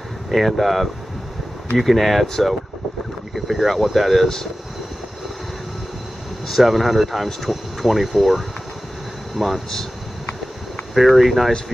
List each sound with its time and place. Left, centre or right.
0.3 s speech: centre
6.4 s speech: centre
11.1 s speech: centre